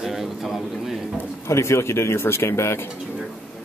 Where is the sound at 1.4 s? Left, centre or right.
Left.